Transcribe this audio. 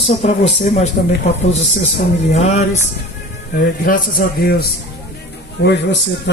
Só para você, mas também para todos os seus familiares. Graças a Deus, hoje você está.